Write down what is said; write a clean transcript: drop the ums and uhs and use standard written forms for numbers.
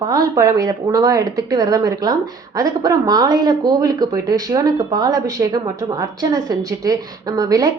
பால், பழம் இதை உணவாக எடுத்துக்கிட்டு விரதம் இருக்கலாம். அதுக்கப்புறம் மாலையில் கோவிலுக்கு போயிட்டு சிவனுக்கு பால் அபிஷேகம் மற்றும் அர்ச்சனை செஞ்சுட்டு நம்ம விளக்கு.